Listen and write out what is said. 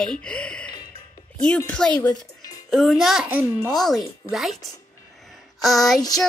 You play with Una and Molly, right? I sure.